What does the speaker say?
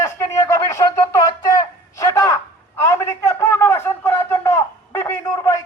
দেশকে নিয়ে গভীর ষড়যন্ত্র হচ্ছে, সেটা আওয়ামী লীগকে পুনর্বাসন করার জন্য বিপি নূর ভাই।